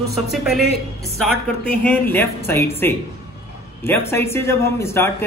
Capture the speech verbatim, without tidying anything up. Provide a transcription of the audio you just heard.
तो सबसे पहले स्टार्ट करते हैं लेफ्ट साइड से। लेफ्ट साइड से जब हम स्टार्ट